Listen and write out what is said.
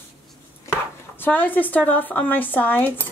So I like to start off on my sides.